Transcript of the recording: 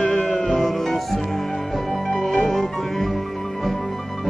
Little simple thing.